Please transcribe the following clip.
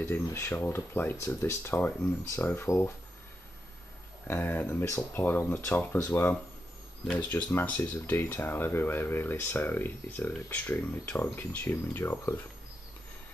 In the shoulder plates of this Titan and so forth. The missile pod on the top as well. There's just masses of detail everywhere really, so it's an extremely time consuming job of.